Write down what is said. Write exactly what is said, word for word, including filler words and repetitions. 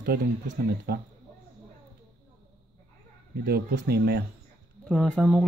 Той да му пуснем това. И да го пусне имейл. Това не стана много.